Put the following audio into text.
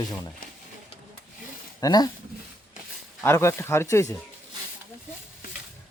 হয়েছে মনে হয়, তাই না? আরো কয়েকটা খাওয়ার ইচ্ছে হয়েছে।